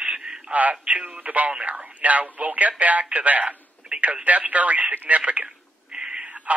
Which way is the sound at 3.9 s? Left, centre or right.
Right.